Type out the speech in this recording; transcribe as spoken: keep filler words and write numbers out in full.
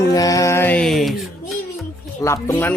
ไง นี่วิงเพ หลับตรงนั้น